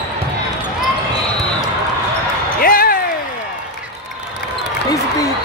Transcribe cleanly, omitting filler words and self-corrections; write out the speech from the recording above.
Yeah! Needs to be.